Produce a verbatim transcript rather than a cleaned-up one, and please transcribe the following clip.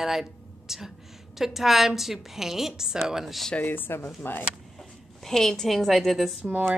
And I t- took time to paint, so I want to show you some of my paintings I did this morning.